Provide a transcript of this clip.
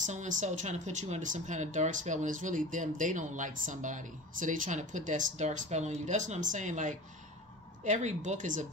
So-and-so trying to put you under some kind of dark spell when it's really them. They don't like somebody. So they trying to put that dark spell on you. That's what I'm saying. Like, every book is a